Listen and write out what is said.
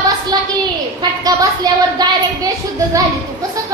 बसला की फटका बसल्यावर डायरेक्ट बेशुद्ध झाली तू कसं?